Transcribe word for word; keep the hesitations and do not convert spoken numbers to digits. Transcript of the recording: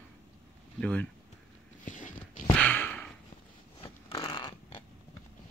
Do it.